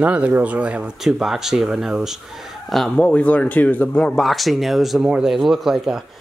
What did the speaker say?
None of the girls really have a too boxy of a nose. What we've learned too is the more boxy nose, the more they look like a